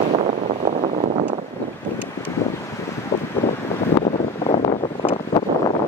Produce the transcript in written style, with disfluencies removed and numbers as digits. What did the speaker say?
(no speech)